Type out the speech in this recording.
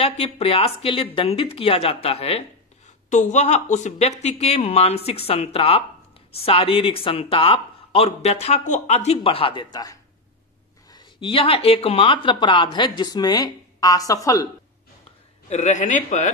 के प्रयास के लिए दंडित किया जाता है तो वह उस व्यक्ति के मानसिक संताप, शारीरिक संताप और व्यथा को अधिक बढ़ा देता है। यह एकमात्र अपराध है जिसमें असफल रहने पर।